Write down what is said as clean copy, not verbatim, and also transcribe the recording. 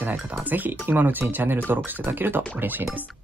ない方はぜひ今のうちにチャンネル登録していただけると嬉しいです。